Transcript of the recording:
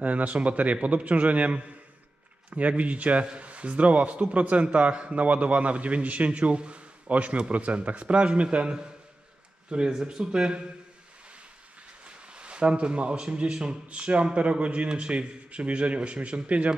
naszą baterię pod obciążeniem. Jak widzicie, zdrowa w 100%, naładowana w 98%. Sprawdźmy ten, który jest zepsuty. Tamten ma 83 Ah, czyli w przybliżeniu 85